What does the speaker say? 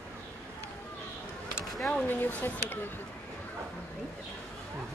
Да, он у нее сосед лежит.